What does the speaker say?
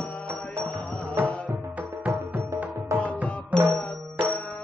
Balabhadra.